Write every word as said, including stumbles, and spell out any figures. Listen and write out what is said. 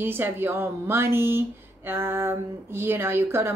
You need to have your own money. Um, you know, you coat of